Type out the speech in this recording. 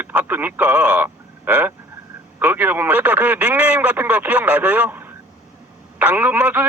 다 뜨니까, 예? 거기에 보면 그러니까 그 닉네임 같은 거 기억나세요? 당근마켓.